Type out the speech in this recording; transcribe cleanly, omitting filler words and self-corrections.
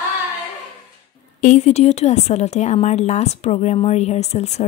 এই ভিডিঅ'টো আচলতে আমাৰ লাষ্ট প্ৰগ্ৰেমৰ ৰিহাৰ্চেলছৰ।